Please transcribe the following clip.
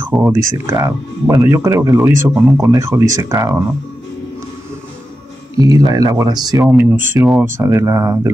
Disecado. Bueno, yo creo que lo hizo con un conejo disecado, ¿no? Y la elaboración minuciosa de